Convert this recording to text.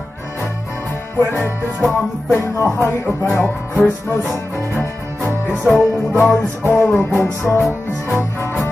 Well, if there's one thing I hate about Christmas, it's all those horrible songs.